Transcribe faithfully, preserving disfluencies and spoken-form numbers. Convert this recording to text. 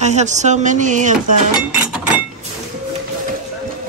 I have so many of them.